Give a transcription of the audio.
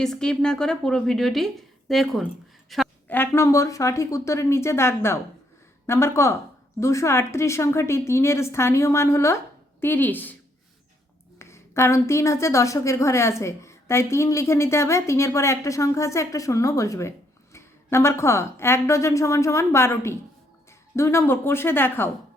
Skip না করে পুরো ভিডিওটি দেখুন। 1 নম্বর, সঠিক উত্তরের নিচে দাগ দাও। নাম্বার ক, 238 সংখ্যাটি 3-এর স্থানীয় মান হলো 30, কারণ 3 হচ্ছে দশকের ঘরে আছে, তাই 3 লিখে নিতে হবে। 3-এর পরে একটা সংখ্যা আছে, একটা শূন্য বসবে। নাম্বার খ, এক ডজন সমান সমান 12টি। 2 নম্বর, কোষে দেখাও।